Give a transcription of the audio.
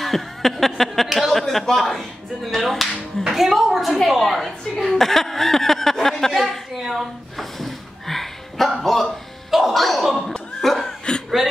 That look at his body. Is it in the middle? I came over too far. Back down. Hold up. Oh. Ready?